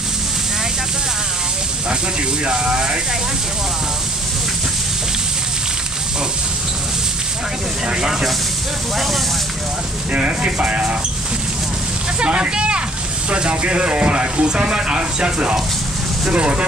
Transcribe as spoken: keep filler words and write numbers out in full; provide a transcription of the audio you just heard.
来，大哥来。来，阁一位来。好。来，感谢。来，结拜啊！来，蒜头鸡好，我来，苦三麦啊，虾子好，这个我都。